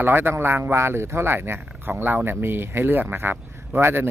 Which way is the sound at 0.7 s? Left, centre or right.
Right.